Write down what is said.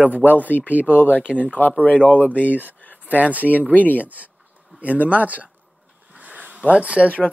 Of wealthy people that can incorporate all of these fancy ingredients in the matzah. But, says Rav